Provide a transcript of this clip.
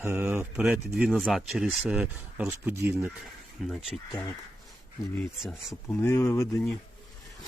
Вперед і дві назад через розподільник. Значить, так, дивіться, сапуни виведені.